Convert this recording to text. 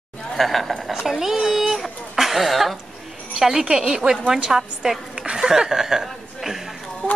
Shelly! Shelly can eat with one chopstick.